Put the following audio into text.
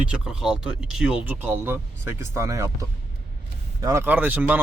2.46, 2 yolcu kaldı. 8 tane yaptık. Yani kardeşim ben